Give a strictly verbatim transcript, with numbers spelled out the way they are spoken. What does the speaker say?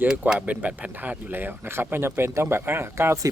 เยอะกว่าเป็นแบตแผ่นธาตุอยู่แล้วนะครับไม่จำเป็นต้องแบบอ่าเก้าสิบ